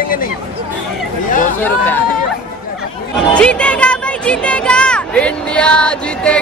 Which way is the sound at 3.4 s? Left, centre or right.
Centre.